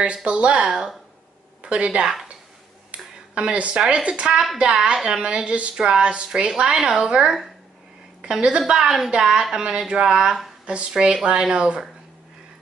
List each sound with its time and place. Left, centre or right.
0.0 s a woman's voice: right
3.3 s a woman's voice: right
10.9 s a woman's voice: centre